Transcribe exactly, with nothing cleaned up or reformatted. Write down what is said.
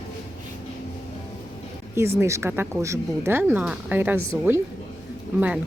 І знижка також буде на аерозоль Men.